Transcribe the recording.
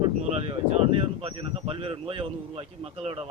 முதலாளியை வச்சு அன்னைக்கு வந்து பார்த்தீங்கன்னாக்கா பல்வேறு நோயை வந்து உருவாக்கி மக்களோட.